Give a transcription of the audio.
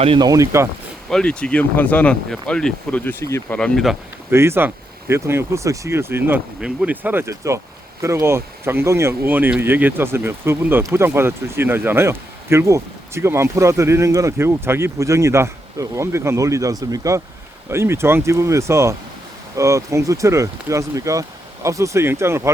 많이 나오니까 빨리 지귀연 판사는 빨리 풀어주시기 바랍니다. 더 이상 대통령 구속시킬 수 있는 명분이 사라졌죠. 그리고 장동혁 의원이 얘기했지 않습니까? 그분도 부장판사 출신이잖아요. 결국 지금 안 풀어드리는 거는 결국 자기 부정이다. 완벽한 논리지 않습니까? 이미 중앙지법에서 공수처를 그렇지 않습니까? 압수수색 영장을